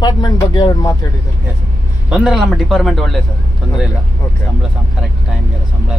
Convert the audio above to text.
Department ಬಗ್ಗೆ ಎರಡು ಮಾತು ಹೇಳಿ ಸರ್. ಎಸ್, ತೊಂದರೆ ಇಲ್ಲ, ನಮ್ಮ ಡಿಪಾರ್ಟ್ಮೆಂಟ್ ಒಳ್ಳೆ ಸರ್, ತೊಂದರೆ ಇಲ್ಲ. ಸಂಬಳ ಕರೆಕ್ಟ್ ಟೈಮ್ಗೆಲ್ಲ ಸಂಬಳ.